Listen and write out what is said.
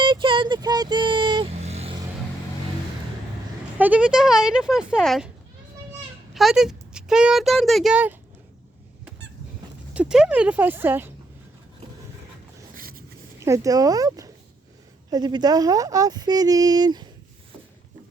Kendi kaydı. Hadi bir daha Elif Asel. Hadi kay oradan da gel. Tutayım mı Elif Asel? Hadi hop. Hadi bir daha. Aferin.